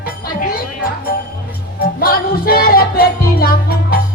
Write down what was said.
মানুষের পেটি লাখো।